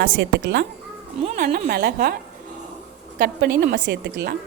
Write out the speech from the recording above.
சேர்த்துக்கலாம். 3 அண்ணா மிளகா கட் பண்ணி நம்ம சேர்த்துக்கலாம்.